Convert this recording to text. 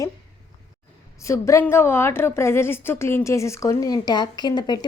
శుభ్రంగా water ప్రెజరిస్తూ clean చేసేసుకొని నేను ట్యాప్ కింద పెట్టి.